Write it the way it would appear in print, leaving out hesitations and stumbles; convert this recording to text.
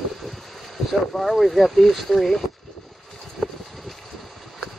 So far we've got these three.